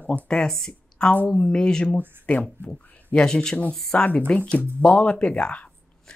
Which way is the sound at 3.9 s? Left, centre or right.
Left.